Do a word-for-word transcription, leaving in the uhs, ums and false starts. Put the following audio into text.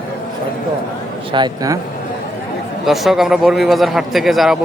ষাট না? দর্শক, আমরা বরমী বাজার হাট থেকে যারা।